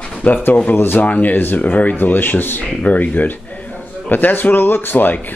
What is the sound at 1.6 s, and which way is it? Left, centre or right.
Speech, left.